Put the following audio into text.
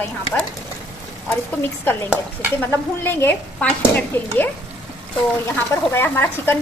यहाँ पर, और इसको मिक्स कर लेंगे अच्छे से, मतलब भून लेंगे 5 मिनट के लिए। तो यहाँ पर हो गया हमारा चिकन।